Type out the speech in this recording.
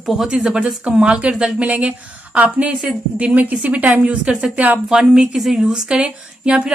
बहुत ही जबरदस्त कमाल के रिजल्ट मिलेंगे। आपने इसे दिन में किसी भी टाइम यूज कर सकते हैं। आप 1 वीक इसे यूज करें या फिर।